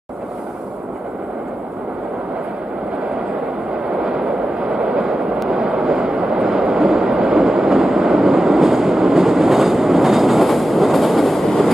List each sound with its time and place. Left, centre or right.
4.0 s vehicle: centre
4.9 s train: centre
5.4 s vehicle: centre